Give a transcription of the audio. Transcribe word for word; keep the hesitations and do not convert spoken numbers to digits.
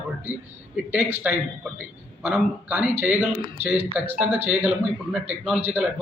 కాబట్టి it takes time ఒకటి మనం కానీ చేయగల చే ఖచ్చితంగా చేయగలము. ఇప్పుడున్న టెక్నాలజికల్.